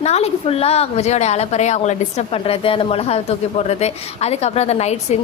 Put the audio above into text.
நாளைக்கு ஃபுல்லாக விஜயோட அலப்பறை, அவங்கள டிஸ்டர்ப் பண்ணுறது, அந்த மிளகா தூக்கி போடுறது, அதுக்கப்புறம் அந்த நைட் சீன்.